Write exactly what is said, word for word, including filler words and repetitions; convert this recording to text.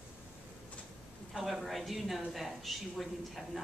However, I do know that she wouldn't have not.